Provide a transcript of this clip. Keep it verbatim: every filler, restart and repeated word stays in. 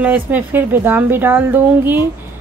मैं इसमें फिर बादाम भी डाल दूँगी।